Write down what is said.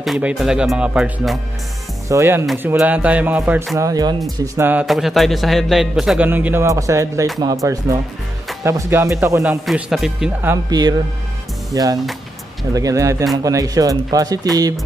Tibay talaga mga parts, no. So ayan, magsimula na tayo mga parts, no. Yon, since na tapos na tayo sa headlight, basta ganun ginawa ko sa headlight mga parts, no. Tapos gamit ako ng fuse na 15 ampere. Yan. Lagyan natin ng connection, positive.